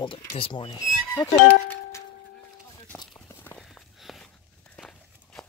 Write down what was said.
This morning. Okay.